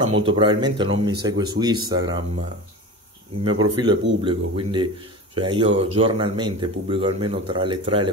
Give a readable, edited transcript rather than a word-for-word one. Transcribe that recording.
Molto probabilmente non mi segue su Instagram, il mio profilo è pubblico, quindi cioè, io giornalmente pubblico almeno tra le 3 e le